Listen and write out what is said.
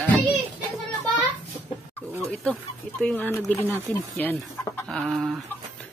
So ito yung nabili natin. Yan.